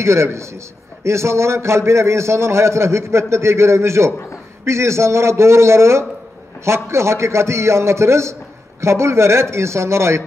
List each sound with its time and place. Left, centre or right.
0.0 s a man's voice: right